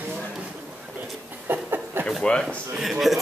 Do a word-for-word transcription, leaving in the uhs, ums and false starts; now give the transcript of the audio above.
It works.